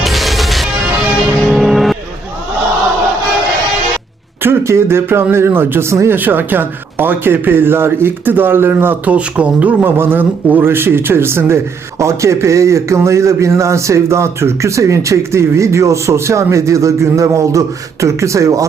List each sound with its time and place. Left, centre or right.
0.0 s music: centre
4.4 s speech: right
5.9 s speech: right
6.1 s speech: right
9.1 s speech: centre
9.8 s speech: right